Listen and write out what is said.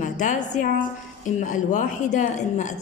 تاسعة، إما الواحدة، إما.